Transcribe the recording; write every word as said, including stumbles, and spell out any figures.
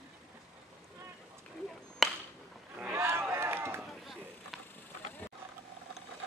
Nice. Oh, shit.